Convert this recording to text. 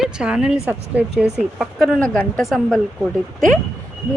ఛానల్ని సబ్స్క్రైబ్ చేసి పక్కనున్న గంట సింబల్ కొడితే.